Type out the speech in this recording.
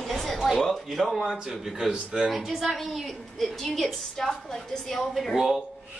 Does it like? Well, you don't want to because then. Like, does that mean do you get stuck? Like, does the elevator? Well,